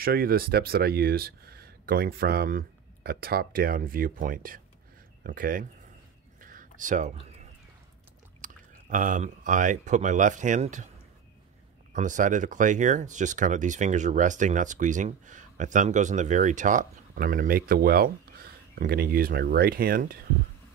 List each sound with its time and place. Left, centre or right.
0.0 s speech: right
6.4 s whispering: right
8.4 s speech: right
11.9 s speech: right